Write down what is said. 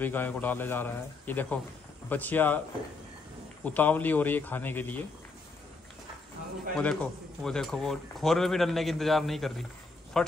गायों को डाला जा रहा है। ये देखो बच्चियाँ उतावली हो रही है खाने के लिए। वो देखो, वो देखो, वो खोर में भी डलने की इंतजार नहीं कर रही, फट।